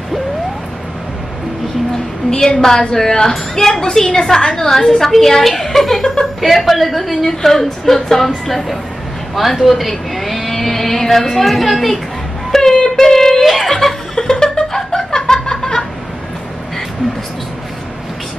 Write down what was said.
Hindi yan buzzer ah. Hindi yan busina sa ano ah, sasakyan. Kaya pala ganun yung sounds, not sounds lang. 1, 2, 3. Tapos, 1, 2, 3. Beep, beep. Ang bastos.